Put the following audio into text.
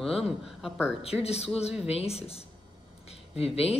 Humano a partir de suas vivências. Vivências.